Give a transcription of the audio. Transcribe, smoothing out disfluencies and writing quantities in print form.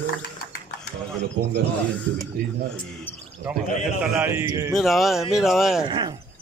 Para que lo pongas ahí en tu vitrina y Toma, ahí. Mira, ve, mira, ve.